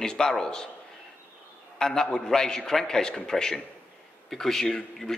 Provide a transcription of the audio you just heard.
His barrels, and that would raise your crankcase compression because you're